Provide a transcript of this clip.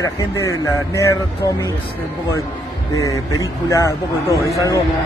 La gente, la nerd, cómics, un poco de películas, un poco de todo. Es algo.